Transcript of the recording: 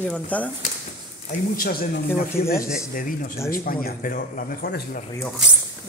Levantada. Hay muchas denominaciones de vinos en España, David Moreno. Pero la mejor es La Rioja.